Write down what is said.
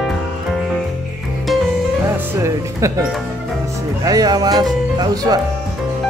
Asik. Asik. Ayo Mas, Kak Uswa.